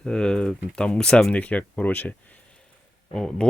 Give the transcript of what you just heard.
Там усе в них як, коротше. О,